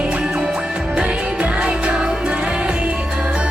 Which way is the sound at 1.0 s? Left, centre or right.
Right.